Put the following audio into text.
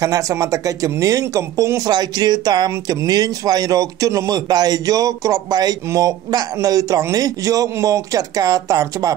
ខណៈសមត្ថកិច្ចជំនាញកំពុងស្រាវជ្រាវតាមជំនាញស្វែងរកជនល្មើសដែលយកគ្រាប់បែកមកដាក់នៅត្រង់នេះយកមកចាត់ការតាមច្បាប់។